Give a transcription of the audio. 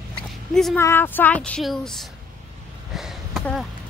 These are my outside shoes.